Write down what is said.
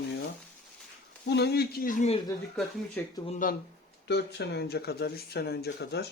Bunu ilk İzmir'de dikkatimi çekti. Bundan 4 sene önce kadar, 3 sene önce kadar.